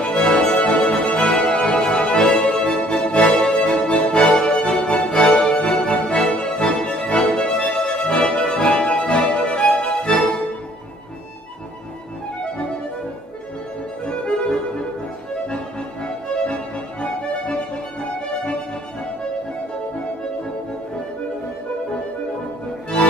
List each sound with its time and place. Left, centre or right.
0.0 s music: left
1.9 s music: left
2.5 s music: left
14.0 s accordion: left
17.0 s music: left